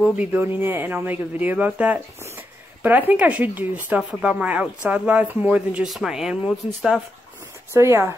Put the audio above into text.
Will be building it, and I'll make a video about that. But I think I should do stuff about my outside life more than just my animals and stuff. So yeah.